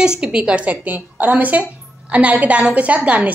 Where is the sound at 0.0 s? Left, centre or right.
Centre.